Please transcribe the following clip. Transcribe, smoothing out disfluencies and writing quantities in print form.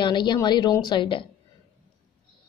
आना, ये हमारी रॉन्ग साइड है।